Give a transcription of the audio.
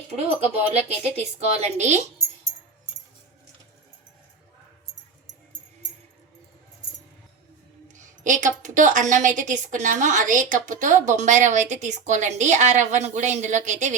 ఇప్పుడు ఒక బౌల్లోకి అయితే తీసుకోవాలండి. ఏ కప్పుతో అన్నం అయితే తీసుకున్నామో అదే కప్పుతో బొంబాయి రవ్వ అయితే తీసుకోవాలండి. ఆ రవ్వను కూడా ఇందులోకి అయితే